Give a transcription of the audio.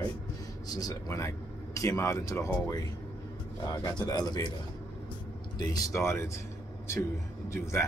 Right? Since when I came out into the hallway, got to the elevator, they started to do that.